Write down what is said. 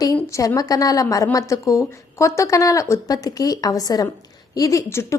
చర్మ కణాల మరమ్మతుకు, కొత్త కణాల ఉత్పత్తికి అవసరం. ఇది జుట్టు.